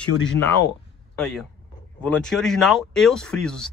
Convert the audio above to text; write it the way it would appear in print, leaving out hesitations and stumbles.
Original, aí, ó. Volantinho original e os frisos.